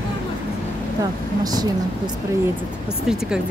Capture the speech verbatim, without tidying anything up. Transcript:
Так, машина пусть проедет. Посмотрите, как здесь.